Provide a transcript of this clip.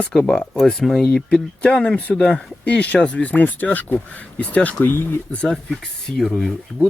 Скоба, ось ми її підтягнемо сюди. І зараз візьму стяжку і стяжку її зафіксирую. І буде.